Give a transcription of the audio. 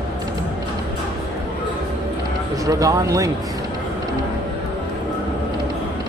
Dragon Link.